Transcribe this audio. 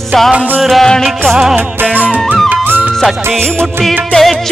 சாம்புராணி காட்டணும், சட்டி முட்டி தேய்ச்சி.